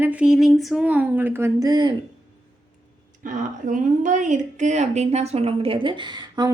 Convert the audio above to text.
ஃபீலிங்ஸும் அவங்களுக்கு வந்து ரொம்ப இருக்குது அப்படின்னு தான் சொல்ல முடியாது. அவங்க.